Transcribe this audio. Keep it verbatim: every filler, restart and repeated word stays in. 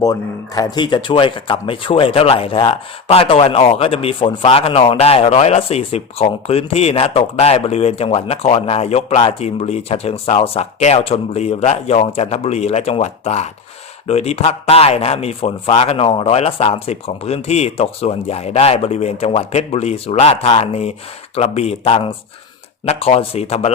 บนแทนที่จะช่วยกลับไม่ช่วยเท่าไหร่นะฮะภาคตะวันออกก็จะมีฝนฟ้าคะนองได้ร้อยละสี่สิบของพื้นที่นะตกได้บริเวณจังหวัดนครนายกปราจีนบุรีฉะเชิงเทราสระแก้วชลบุรีระยองจันทบุรีและจังหวัดตราด โดยที่ภาคใต้นะมีฝนฟ้าคะนองร้อยละสามสิบของพื้นที่ตกส่วนใหญ่ได้บริเวณจังหวัดเพชรบุรีสุราษฎร์ธานีกระบี่ตรัง นครศรีธรรม